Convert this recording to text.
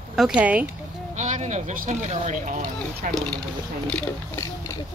Okay. I don't know. There's some that are already on. I'm trying to remember which one is.